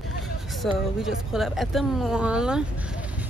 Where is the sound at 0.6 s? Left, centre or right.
Centre.